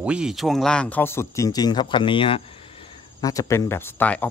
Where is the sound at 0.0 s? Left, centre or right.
Centre.